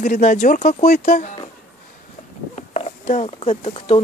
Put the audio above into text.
Гренадер какой-то. Так, это кто у